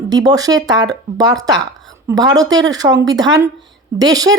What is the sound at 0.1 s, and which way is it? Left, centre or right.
Speech, centre.